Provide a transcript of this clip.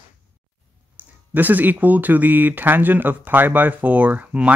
This is equal to the tangent of pi by 4